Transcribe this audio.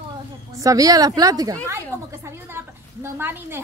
¿Sabía las pláticas? Ay, como que sabía una. No, mami, no es.